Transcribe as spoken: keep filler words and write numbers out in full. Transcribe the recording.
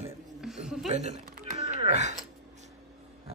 Bending it.